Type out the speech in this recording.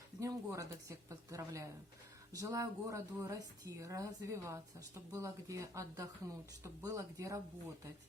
С Днем города всех поздравляю. Желаю городу расти, развиваться, чтобы было где отдохнуть, чтобы было где работать.